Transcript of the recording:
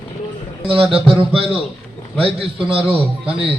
170 రూపాయలు రైతు ఇస్తున్నారు. కానీ.